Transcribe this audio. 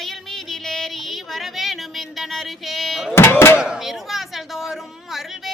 மீதிலேறி வரவேணும் எந்த அருகே. திருவாசல் தோறும் அருள்வே.